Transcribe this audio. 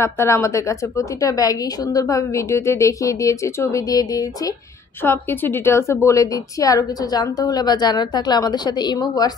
আপনারা আমাদের কাছে। প্রতিটা ব্যাগই সুন্দরভাবে ভিডিওতে দেখিয়ে দিয়েছি, ছবি দিয়ে দিয়েছি, সব কিছু ডিটেলসে বলে দিচ্ছি। আরও কিছু জানতে হলে বা জানার থাকলে আমাদের সাথে ইমো, হোয়াটসঅ্যাপ।